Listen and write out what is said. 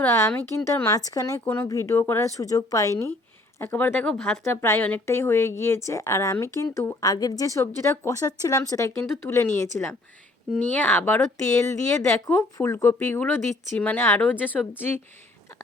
আমি কিন্তু আর মাঝখানে কোনো ভিডিও করার সুযোগ পাইনি। একেবারে দেখো ভাতটা প্রায় অনেকটাই হয়ে গিয়েছে। আর আমি কিন্তু আগের যে সবজিটা কষাচ্ছিলাম সেটা কিন্তু তুলে নিয়েছিলাম, নিয়ে আবারও তেল দিয়ে দেখো ফুলকপিগুলো দিচ্ছি, মানে আরও যে সবজি।